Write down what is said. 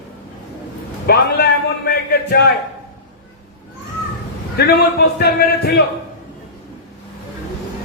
বাংলা এমন মেয়েকে চায়। তৃণমূল পোস্টার মেরেছিল।